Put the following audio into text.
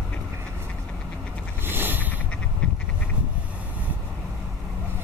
(no speech)